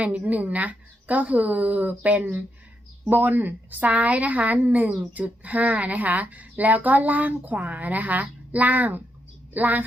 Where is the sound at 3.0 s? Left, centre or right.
Right.